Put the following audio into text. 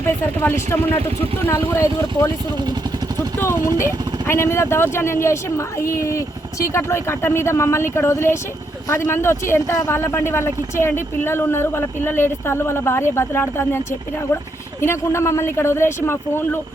చెప్పేసరికి వాళ్ళు ఇష్టం ఉన్నట్టు చుట్టూ నలుగురు ఐదుగురు పోలీసులు చుట్టూ ఉండి ఆయన మీద దౌర్జన్యం చేసి ఈ చీకట్లో ఈ కట్ట మీద మమ్మల్ని ఇక్కడ వదిలేసి 10 మంది వచ్చి ఎంత వాళ్ళ బండి వాళ్ళకి ఇచ్చేయండి, పిల్లలు ఉన్నారు, వాళ్ళ పిల్లలు ఏడుస్తారు, వాళ్ళ భార్య బతలాడుతుంది అని చెప్పినా కూడా వినకుండా మమ్మల్ని ఇక్కడ వదిలేసి మా ఫోన్లు.